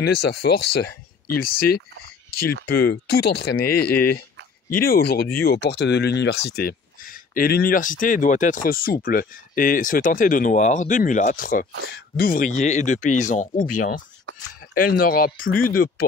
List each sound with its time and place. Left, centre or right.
0.0 s speech: left
4.8 s speech: left
14.3 s a sound: right
14.7 s speech: left